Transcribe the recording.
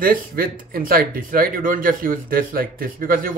This with inside this, right? You don't just use this like this because you